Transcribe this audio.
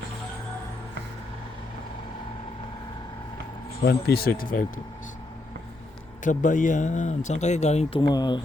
One piece, 35 pesos. Kabayan. Saan kaya galing itong mga